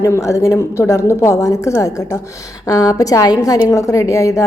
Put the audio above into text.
അതിങ്ങനെ തുടർന്ന് പോകാനൊക്കെ സാധിക്കും കേട്ടോ. അപ്പോൾ ചായയും കാര്യങ്ങളൊക്കെ റെഡി ആയതാ.